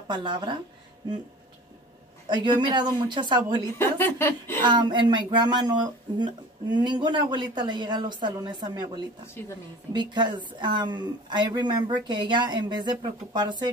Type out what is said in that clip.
Palabra. Yo he mirado muchas abuelitas, and my grandma no, ninguna abuelita le llega a los talones a mi abuelita. She's amazing. Because I remember que ella, en vez de preocuparse.